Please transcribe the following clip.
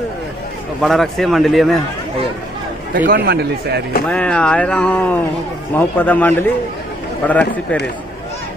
बड़ा रक्सी मंडली में। तो कौन मंडली से आ रही है? मैं आ रहा हूँ महुपदा मंडली, बड़ा रक्सी पेरिस।